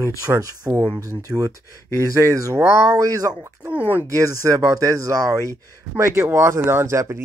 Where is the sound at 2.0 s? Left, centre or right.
Right.